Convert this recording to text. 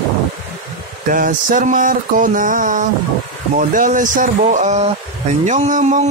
Dasar Markona modale sarboa nyong ngomong.